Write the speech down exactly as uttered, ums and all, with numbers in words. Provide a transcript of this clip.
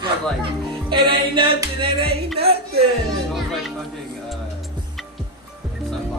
Smells like It ain't nothing. It ain't nothing. Smells like fucking uh, like sunflower.